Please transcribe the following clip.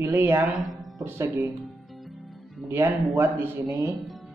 Pilih yang persegi. Kemudian buat di sini.